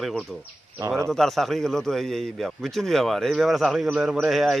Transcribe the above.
করতো। এরপরে তো তার চাকরি গেল তো এই ব্যাপার, বুঝছেন ব্যাপার? এই ব্যাপারে চাকরি গেল, এরপরে হে।